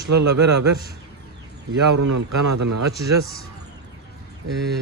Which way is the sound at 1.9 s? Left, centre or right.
Right.